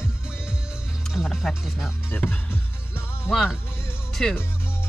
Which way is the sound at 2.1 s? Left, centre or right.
Left.